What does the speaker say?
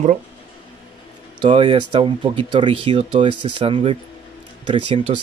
Todavía está un poquito rígido todo este Soundwave. 300.